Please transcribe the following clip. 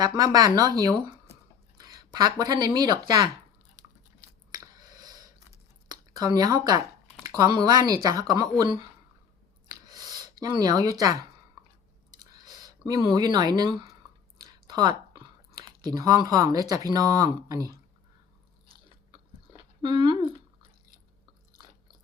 ลับมาบ้านเนาะหิว ผักบ่ทันได้มีดอกจ้า ข้าวเหนียวเฮากะของมื้อวานนี่จ้ะ เฮาก็มาอุ่น ยังเหนียวอยู่จ้ะ มีหมูอยู่หน่อยนึง ทอด กินฮองท้องเลยจ้ะพี่น้อง อันนี้